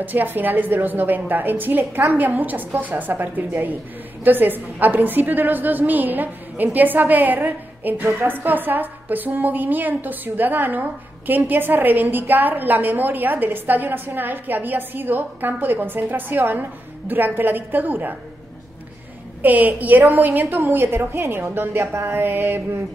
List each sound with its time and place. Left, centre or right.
0.0 s a woman's voice: right
19.4 s a woman's voice: right